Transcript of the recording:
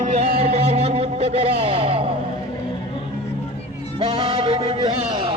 विहार ब्राह्मण मुक्त करा. महाबोधी विहार.